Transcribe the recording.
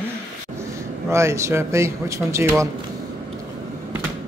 Right, Sherpy, which one do you want?